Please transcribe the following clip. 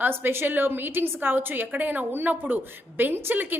Special meetings కావచ్చు, ఎక్కడైనా ఉన్నప్పుడు బెంచ్ల కింద.